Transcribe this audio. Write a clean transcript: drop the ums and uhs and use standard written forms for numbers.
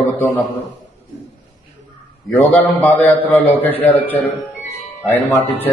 ప్రభుత్వం ఉన్నప్పుడు యువగళం పాదయాత్రలో లోకేష్ గారు వచ్చారు, ఆయన మాట ఇచ్చారు.